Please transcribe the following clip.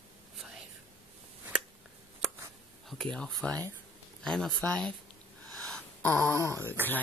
Five. Okay, auch five. Einmal five. Oh, klein.